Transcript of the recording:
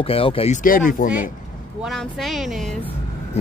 Okay. You scared me for a minute. What I'm saying is,